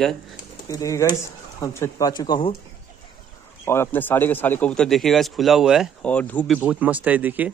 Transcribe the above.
ये देखिए गाइस, हम छत पर आ चुका हूँ और अपने सारे के सारे कबूतर देखिए गाइस खुला हुआ है और धूप भी बहुत मस्त है। देखिए।